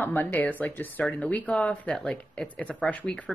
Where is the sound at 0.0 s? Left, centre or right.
Left.